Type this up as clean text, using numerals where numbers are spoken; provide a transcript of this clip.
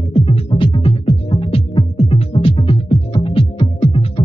(no speech)